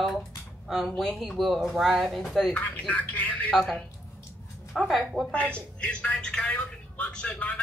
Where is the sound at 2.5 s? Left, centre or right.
Left.